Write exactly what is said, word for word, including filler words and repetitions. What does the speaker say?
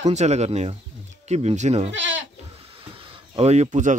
कुन चाहिँलाई गर्ने हो कि भीमसेन हो? अब यो पूजा।